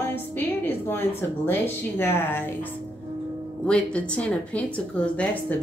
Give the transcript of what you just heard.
Spirit is going to bless you guys with the Ten of Pentacles. That's the